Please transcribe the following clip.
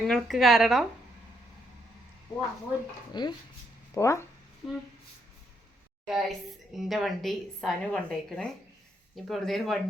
നിങ്ങൾക്ക് കാരണം പോവാ. ഗൈസ്, എന്റെ വണ്ടി സനു കൊണ്ടേക്കണേ. ഇനിയിപ്പോൾ എവിടെയും വണ്ടി.